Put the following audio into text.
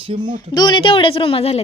दोन्ही तेवढ्याच रूमा झाल्या.